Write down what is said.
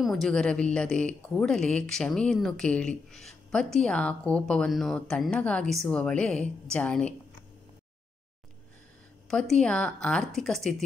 ಮುಜುಗರವಿಲ್ಲದೆ ಕೂಡಲೇ ಕ್ಷಮೆಯನ್ನು ಕೇಳಿ ಪತಿಯ ಕೋಪವನ್ನು ತಣ್ಣಗಾಗಿಸುವವಳೇ ಜಾಣೆ. ಪತಿಯ ಆರ್ಥಿಕ ಸ್ಥಿತಿ.